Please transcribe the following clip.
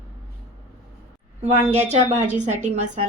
वांग्याच्या भाजीसाठी मसाला.